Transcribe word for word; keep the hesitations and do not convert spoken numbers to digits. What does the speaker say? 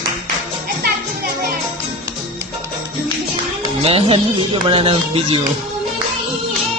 मैं वीडियो बनाने में बिजी हूँ।